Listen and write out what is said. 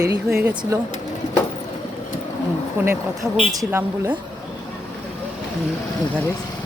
দেরি হয়ে গেছিলো, ফোনে কথা বলছিলাম বলে। এবারে।